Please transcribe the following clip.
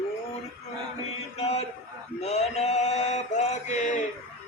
দূর তার নানা ভাগে।